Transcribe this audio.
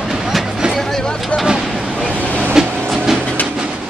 Nadie vas, perro.